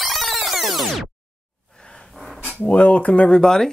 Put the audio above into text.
Welcome everybody.